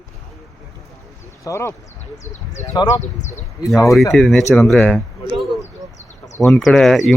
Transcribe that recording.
ಯಾವ ರೀತಿ ನೇಚರ್ ಅಂದರೆ, ಒಂದು ಕಡೆ.